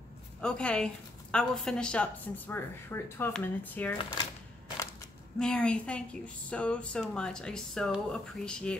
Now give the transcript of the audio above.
Okay, I will finish up since we're at 12 minutes here. Mary, thank you so, so much. I so appreciate